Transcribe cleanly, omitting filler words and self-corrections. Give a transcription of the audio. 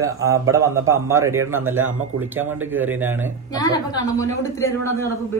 ഇവിടെ വന്നപ്പോ അമ്മ റെഡി ആയിട്ട് വന്നില്ല, അമ്മ കുളിക്കാൻ വേണ്ടി കേറിയതാണ്. ഞാനപ്പൊ കണ്ണമ്മോനോട് ഇത്തിരി നേരം ഇവിടെ കിടപ്പോ.